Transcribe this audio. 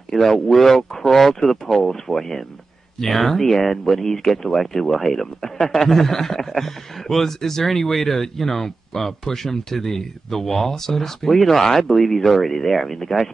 You know, we'll crawl to the polls for him. Yeah? And in the end, when he gets elected, we'll hate him. Well, is there any way to, you know, push him to the wall, so to speak? Well, you know, I believe he's already there. I mean, the guy